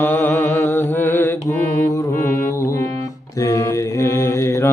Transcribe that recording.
Waheguru تیرا۔